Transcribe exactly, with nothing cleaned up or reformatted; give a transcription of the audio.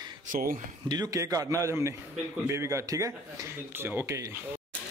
सो जीजू केक काटना आज हमने बेबी का, ठीक है? ओके।